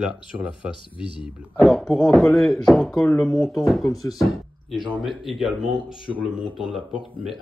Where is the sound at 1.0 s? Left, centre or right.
Centre.